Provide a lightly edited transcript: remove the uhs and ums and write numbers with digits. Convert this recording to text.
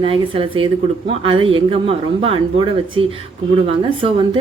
விநாயகர் சிலை செய்து கொடுப்போம். அதை எங்கள் அம்மா ரொம்ப அன்போடு வச்சு கும்பிடுவாங்க. ஸோ வந்து